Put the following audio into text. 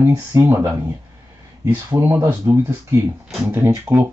Em cima da linha. Isso foi uma das dúvidas que muita gente colocou.